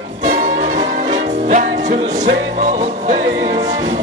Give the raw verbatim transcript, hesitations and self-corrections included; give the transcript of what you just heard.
Back to the same old place.